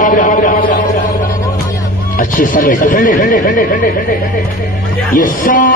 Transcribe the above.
अच्छी सर्विस ये।